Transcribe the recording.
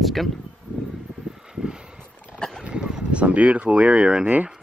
Some beautiful area in here.